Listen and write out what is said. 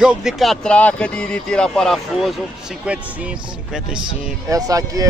Jogo de catraca de tirar parafuso, 55. 55. Essa aqui